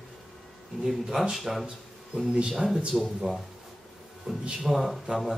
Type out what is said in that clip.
Nebendran stand und nicht einbezogen war. Und ich war damals